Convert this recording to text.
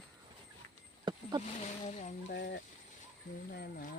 Ronde.